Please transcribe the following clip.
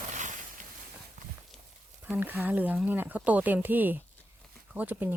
พันธุ์ขาเหลืองนี่นะเขาโตเต็มที่ เขาก็จะเป็น